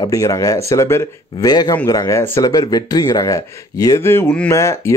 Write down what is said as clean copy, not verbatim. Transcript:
அப்படிங்கிறாங்க, சில பேர் வேகம்ங்கிறாங்க, சில பேர் வெற்றிங்கிறாங்க. எது உண்மை?